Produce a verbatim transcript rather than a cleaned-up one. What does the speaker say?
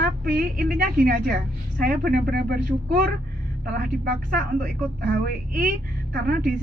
Tapi intinya gini aja, saya benar-benar bersyukur telah dipaksa untuk ikut H W I karena di